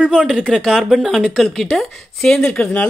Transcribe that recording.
Bond இருக்கிற carbon அணுக்கள் கிட்ட சேர்ந்துருக்கிறதுனால.